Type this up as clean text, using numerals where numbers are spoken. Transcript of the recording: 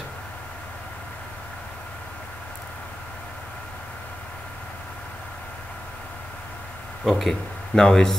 Okay, now it's